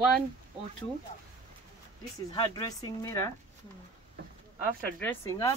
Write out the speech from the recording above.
One or two. This is her dressing mirror. After dressing up.